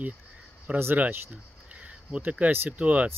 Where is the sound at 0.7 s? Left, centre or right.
Right.